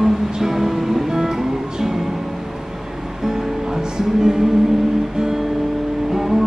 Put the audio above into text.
將你捕捉，還是你。